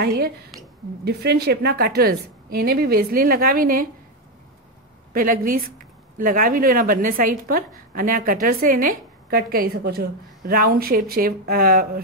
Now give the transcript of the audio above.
Different શેપના cutters, એને બી વેઝલીન લગાવીને પહેલાં ગ્રીસ લગાવી લો એના બંને સાઈડ પર અને આ કટર્સે એને કટ કરી શકો છો. રાઉન્ડ શેપ છે.